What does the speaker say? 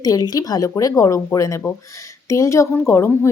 তেলটি ভালো করে গরম করে নেব। তেল যখন গরম হয়ে